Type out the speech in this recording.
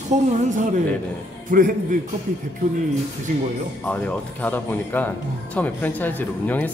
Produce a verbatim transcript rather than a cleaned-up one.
서른한 살에 네네. 브랜드 커피 대표님이 되신 거예요? 아, 네. 어떻게 하다 보니까 처음에 프랜차이즈를 운영했.